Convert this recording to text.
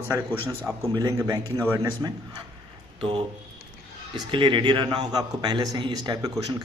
सारे क्वेश्चंस आपको मिलेंगे बैंकिंग अवेयरनेस में, तो इसके लिए रेडी रहना होगा आपको पहले से ही इस टाइप के क्वेश्चन।